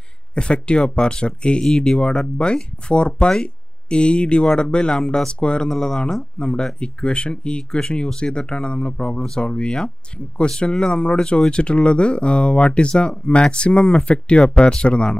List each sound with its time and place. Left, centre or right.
0.3 s speech: left
5.7 s speech: centre
6.3 s speech: left